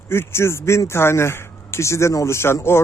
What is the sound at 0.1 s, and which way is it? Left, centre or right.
Speech, left.